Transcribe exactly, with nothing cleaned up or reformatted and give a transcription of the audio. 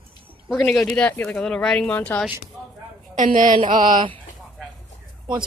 We're gonna go do that, get like a little riding montage. And then, uh, once